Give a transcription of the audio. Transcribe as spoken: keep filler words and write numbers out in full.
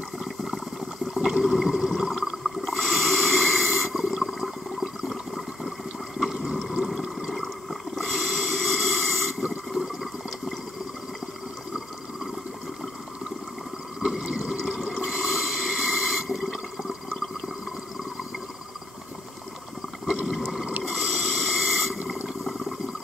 (no speech)